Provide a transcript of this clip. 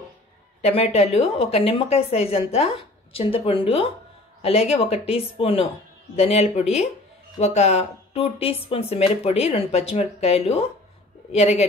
టమాటాలు, ఒక నిమ్మకాయ సైజ్ అంతా చింతపండు, అలాగే ఒక టీ స్పూను ధనియాల పొడి, ఒక 2 టీ స్పూన్స్ మిరప్పొడి, 2 పచ్చిమిరపకాయలు, ఎర్రగడ్డ.